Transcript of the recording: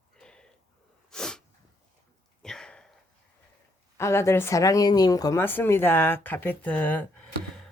아가들 사랑해님 고맙습니다. 카페트.